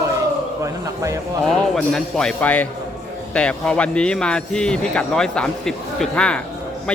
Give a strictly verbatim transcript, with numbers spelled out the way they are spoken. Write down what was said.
ปล่อยน้ำหนักไปครับเพราะว่า อ๋อ วันนั้นปล่อยไป แต่พอวันนี้มาที่พิกัด ร้อยสามสิบจุดห้า ไม่